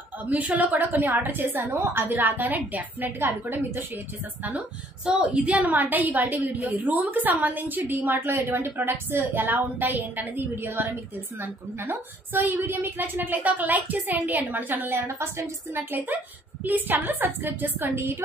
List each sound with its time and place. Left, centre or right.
0.3 s a woman's voice: right
5.0 s a woman's voice: right
14.9 s a woman's voice: right